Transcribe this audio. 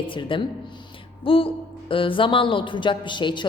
Getirdim. Bu zamanla oturacak bir şey.